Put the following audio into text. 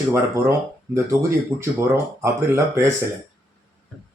வரப்போகிறோம், இந்த தொகுதியை பிடிச்சி போகிறோம் அப்படின்லாம் பேசலை.